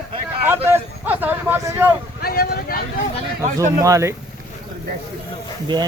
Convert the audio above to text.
8, 10, जो माल आहे.